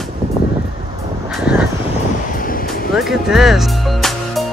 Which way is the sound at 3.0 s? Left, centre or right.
Centre.